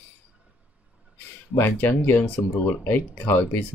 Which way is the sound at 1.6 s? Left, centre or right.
Left.